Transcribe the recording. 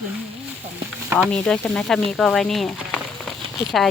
อ๋อมีด้วยใช่ไหมถ้ามีก็ไว้นี่ ผู้ชาย